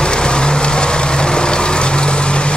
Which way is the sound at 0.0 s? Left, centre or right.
Left.